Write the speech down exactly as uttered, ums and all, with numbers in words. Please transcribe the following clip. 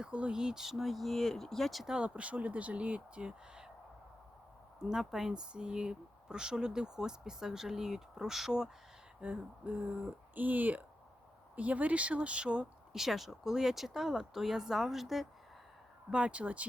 Психологічної. Я читала, про що люди жаліють на пенсії, про що люди в хоспісах жаліють, про що. Е, е, І я вирішила, що. І ще що, коли я читала, то я завжди бачила, чи